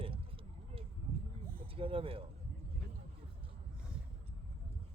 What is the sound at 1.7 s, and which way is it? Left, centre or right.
Speech, centre.